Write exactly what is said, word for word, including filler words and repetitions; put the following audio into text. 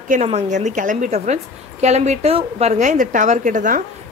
Okay, நம்ம அங்கேருந்து கிளம்பிட்டோம் ஃப்ரெண்ட்ஸ். கிளம்பிட்டு பாருங்கள், இந்த டவர் கிட்ட தான்.